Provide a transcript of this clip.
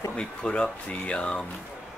Let me put up the